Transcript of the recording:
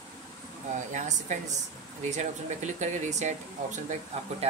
यहाँ से friends reset option पे क्लिक करके रीसेट ऑप्शन पे आपको टैप।